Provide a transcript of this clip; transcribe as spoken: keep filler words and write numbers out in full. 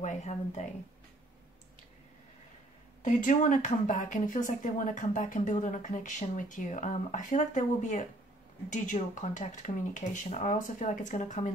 Away, haven't they? They do want to come back, and it feels like they want to come back and build on a connection with you. Um, I feel like there will be a digital contact communication. I also feel like it's going to come in.